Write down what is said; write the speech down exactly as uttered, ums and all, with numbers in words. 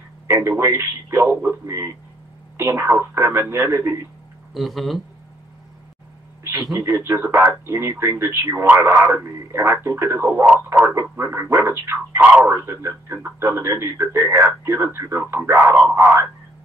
And the way she dealt with me in her femininity, Mm-hmm. Mm-hmm. she can get just about anything that she wanted out of me. And I think it is a lost art with women. Women's true power is in the, in the femininity that they have given to them from God on high.